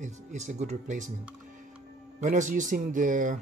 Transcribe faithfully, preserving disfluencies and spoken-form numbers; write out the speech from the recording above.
It's, it's a good replacement. When I was using the